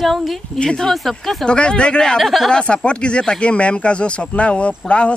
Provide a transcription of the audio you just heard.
जाऊंगी, ये तो सबका सपना। तो गाइस देख रहे हैं आप लोग थोड़ा सपोर्ट कीजिए ताकि मैम का जो सपना है वो पूरा हो।